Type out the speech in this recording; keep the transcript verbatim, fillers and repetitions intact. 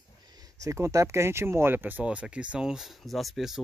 Sem contar porque a gente molha, pessoal. Isso aqui são os, as pessoas.